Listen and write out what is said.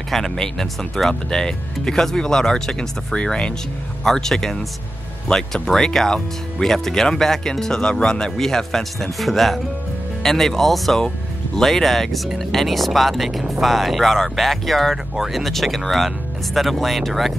Kind of maintenance them throughout the day. Because we've allowed our chickens to free range, our chickens like to break out. We have to get them back into the run that we have fenced in for them. And they've also laid eggs in any spot they can find throughout our backyard or in the chicken run instead of laying directly.